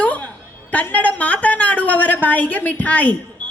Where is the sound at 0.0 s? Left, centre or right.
Centre.